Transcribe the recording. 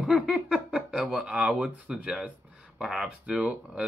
But I would suggest perhaps to